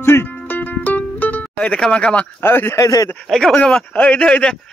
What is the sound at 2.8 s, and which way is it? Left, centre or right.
Speech, left.